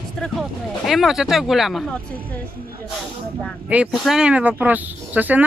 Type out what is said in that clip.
Страхотно е. Емоцията е голяма. Емоцията е невероятна, да. И последният ми въпрос. С една